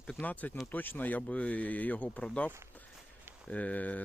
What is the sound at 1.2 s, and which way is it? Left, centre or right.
Speech, left.